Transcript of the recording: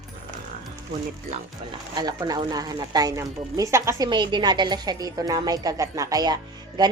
Punit lang pala. Ala ko naunahan na tayo ng bob. Minsan kasi may dinadala siya dito na may kagat na. Kaya